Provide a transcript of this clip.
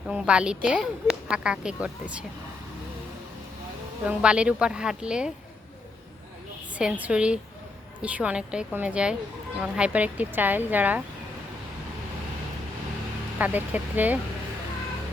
এবং বালিতে আঁকাআঁকি করতেছে এবং বালির উপর হাঁটলে সেন্সরি ইস্যু অনেকটাই কমে যায় এবং hyper active child যারা, তাদের ক্ষেত্রে।